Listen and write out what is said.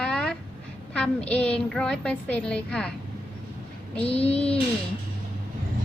ทำเอง100%เลยค่ะ นี่